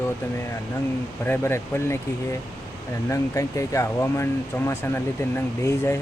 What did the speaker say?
તો તમે આ નંગ ભરાઈ ભરાઈ ખોલી નાખી છે અને નંગ કંઈક કંઈક આ હવામાન ચોમાસાના લીધે નંગ બેસી જાય.